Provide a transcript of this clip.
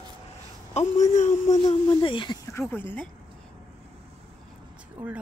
어머나 어머나 어머나 이러고 있네. 올라.